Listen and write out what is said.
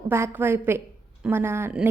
Back వైపే మన.